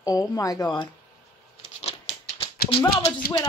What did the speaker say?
Oh my god. Mama just went.